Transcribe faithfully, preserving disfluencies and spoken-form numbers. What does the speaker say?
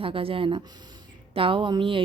থাকা যায় না, তাও আমি।